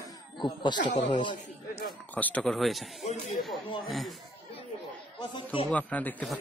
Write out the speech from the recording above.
খুব কষ্টকর হয়ে যায়। হ্যাঁ, তবুও আপনারা দেখতে পাচ্ছেন।